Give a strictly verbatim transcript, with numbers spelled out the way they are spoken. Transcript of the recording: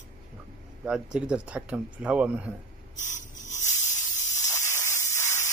بعد تقدر تتحكم في الهواء من هنا.